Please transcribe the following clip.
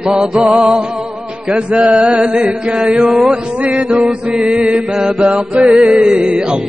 مضى، كذلك يحسن فيما بقي.